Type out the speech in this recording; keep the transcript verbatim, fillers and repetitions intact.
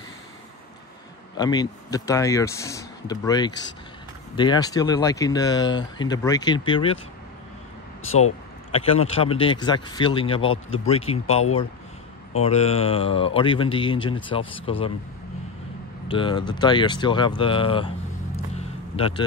I mean, the tires, the brakes, they are still like in the in the braking period, so I cannot have the exact feeling about the braking power or uh, or even the engine itself, because I'm the the tires still have the that.